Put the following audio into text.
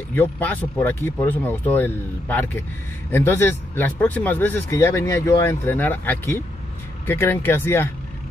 Yo paso por aquí, por eso me gustó el parque. Entonces, las próximas veces que ya venía yo a entrenar aquí, ¿qué creen que hacía?